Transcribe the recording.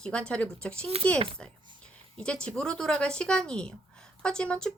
기관차를 무척 신기해했어요. 이제 집으로 돌아갈 시간이에요. 하지만.